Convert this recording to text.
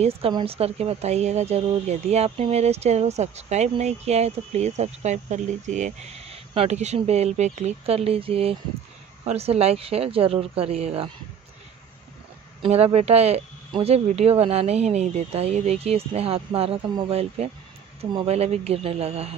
Please comments करके बताइएगा ज़रूर। यदि आपने मेरे इस चैनल को सब्सक्राइब नहीं किया है तो प्लीज़ सब्सक्राइब कर लीजिए, नोटिफिकेशन बेल पे क्लिक कर लीजिए और इसे लाइक शेयर ज़रूर करिएगा। मेरा बेटा मुझे वीडियो बनाने ही नहीं देता। ये देखिए, इसने हाथ मारा था मोबाइल पे तो मोबाइल अभी गिरने लगा है।